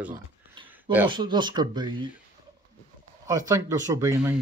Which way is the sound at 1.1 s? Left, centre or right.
Centre.